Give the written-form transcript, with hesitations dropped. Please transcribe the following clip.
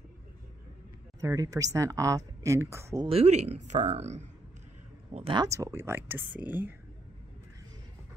30% off, including firm. Well, that's what we like to see.